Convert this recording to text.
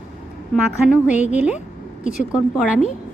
মাখানো হয়ে গেলে কিছুক্ষণ পর আমি